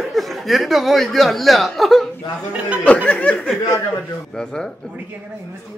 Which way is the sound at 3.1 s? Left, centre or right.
Left.